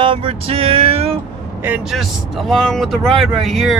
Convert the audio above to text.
Number 2, and just along with the ride right here.